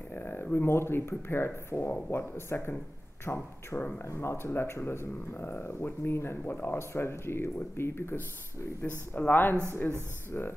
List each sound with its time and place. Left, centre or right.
0.1 s speech: left
4.0 s speech: left